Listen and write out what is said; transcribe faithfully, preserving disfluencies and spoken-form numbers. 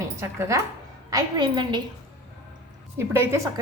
చక్కగా అయిపోయిందండి. ఇప్పుడైతే చక్కగా.